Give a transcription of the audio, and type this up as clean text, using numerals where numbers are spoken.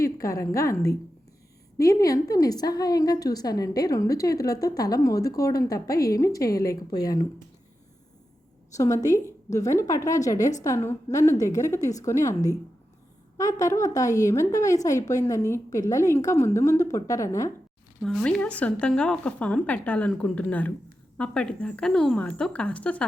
చీత్కారంగా అంది. నేను ఎంత నిస్సహాయంగా చూశానంటే రెండు చేతులతో తల మోదుకోవడం తప్ప ఏమీ చేయలేకపోయాను. సుమతి, దువ్వెన పట్రా జడేస్తాను, నన్ను దగ్గరకు తీసుకొని అంది. ఆ తర్వాత ఏమెంత వయసు అయిపోయిందని పిల్లలు ఇంకా ముందు ముందు పుట్టరనా? మామయ్య సొంతంగా ఒక ఫామ్ పెట్టాలనుకుంటున్నారు. అప్పటిదాకా నువ్వు మాతో కాస్త.